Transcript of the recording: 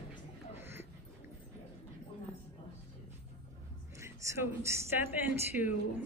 So step into